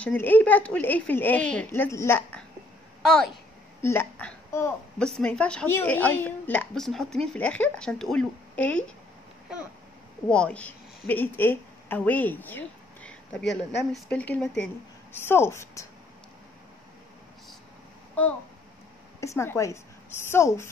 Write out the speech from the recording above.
عشان ال A بقى تقول إيه في الآخر؟ لا. I. لا. O. بص، ما ينفعش أحط A I. لا، بص، نحط مين في الآخر عشان تقول A Y؟ بقيت إيه؟ Away. طب يلا نعمل spell كلمة تاني، soft. O. اسمع كويس، soft.